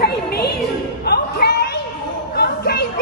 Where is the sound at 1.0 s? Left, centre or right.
Left.